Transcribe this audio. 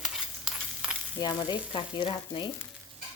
यामध्ये काही राहत नाही.